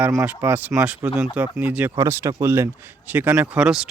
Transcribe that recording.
4 মাস 5 মাস পর্যন্ত আপনি যে খরচটা করলেন, সেখানে খরচটা।